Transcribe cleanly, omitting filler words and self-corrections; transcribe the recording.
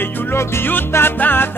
Yu lobi yu tata.